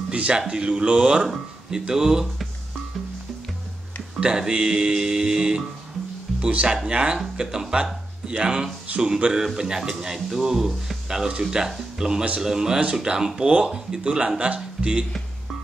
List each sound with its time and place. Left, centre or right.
0.1 s speech: right
4.2 s speech: right
6.4 s speech: right
8.9 s speech: right
9.6 s speech: centre; by 14.9 s right